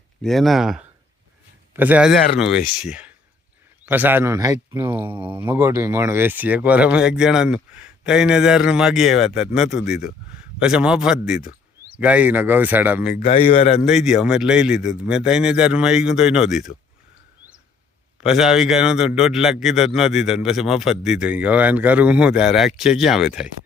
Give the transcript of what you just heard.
એના પછી 1000નું વેચીએ, 50નું 60નું મગોટું મણ વેચીએ. એકવાર અમે એક જણાનું 3000નું માગી આવ્યા હતા, નહોતું દીધું. પછી મફત દીધું ગાયના ગૌશાળા. મેં ગાયવાળાને દઈ દે, અમે લઈ લીધું. મેં 3000 માગી ગયું તો ન દીધું. પછી આવી ગયા તો 1.5 લાખ કીધો તો ન દીધો ને પછી મફત દીધો. હવે આને કરવું શું? ત્યાં રાખીએ ક્યાં હવે થાય?